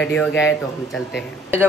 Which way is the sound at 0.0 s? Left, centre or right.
Centre.